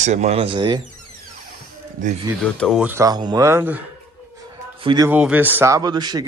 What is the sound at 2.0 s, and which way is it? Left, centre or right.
Speech, right.